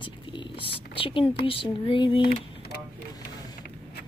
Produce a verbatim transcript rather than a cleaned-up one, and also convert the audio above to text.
Chicken breast and gravy.